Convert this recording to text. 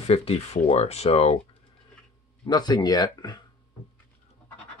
54, so nothing yet.